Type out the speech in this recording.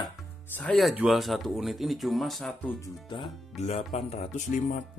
Saya jual satu unit ini cuma 1.850.000.